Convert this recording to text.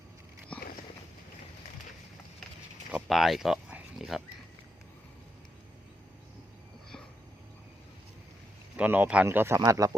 ก็ปลายก็นี่ครับ ก็หนอพันธุ์ก็สามารถรับ